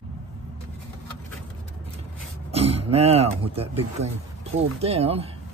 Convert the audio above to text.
Now, with that big thing pulled down,